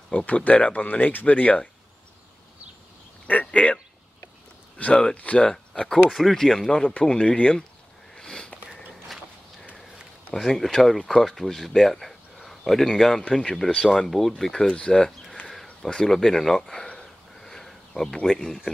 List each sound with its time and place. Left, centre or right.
0.1 s speech: left
3.3 s a sound: left
5.1 s speech: left
5.9 s speech: centre
8.1 s sniff: centre
10.3 s speech: centre
17.0 s a sound: centre
18.3 s speech: centre